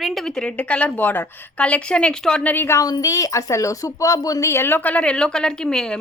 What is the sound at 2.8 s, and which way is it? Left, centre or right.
Speech, left.